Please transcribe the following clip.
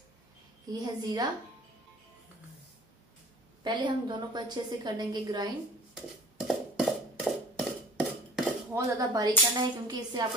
ये है ज़ीरा। पहले हम दोनों को अच्छे से कर लेंगे ग्राइंड। बहुत ज़्यादा बारीक करना है क्योंकि इससे आपको।